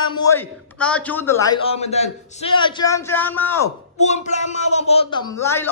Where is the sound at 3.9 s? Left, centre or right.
Left.